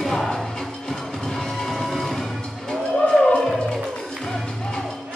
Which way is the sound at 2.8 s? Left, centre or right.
Left.